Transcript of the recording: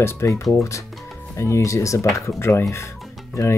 USB port and use it as a backup drive. You don't